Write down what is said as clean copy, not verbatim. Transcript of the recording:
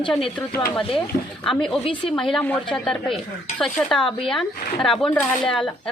नेतृत्वामध्ये आम्ही ओबीसी महिला मोर्चातर्फे स्वच्छता अभियान राबवून राहिल्या.